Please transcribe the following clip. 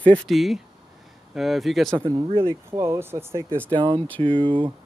50. If you get something really close, let's take this down to